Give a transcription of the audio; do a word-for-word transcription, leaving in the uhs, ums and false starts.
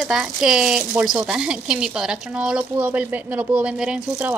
Que bolsota, que mi padrastro no lo pudo, no lo pudo vender en su trabajo.